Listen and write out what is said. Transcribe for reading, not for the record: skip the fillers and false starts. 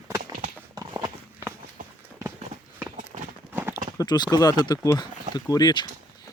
Хочу сказати таку річ.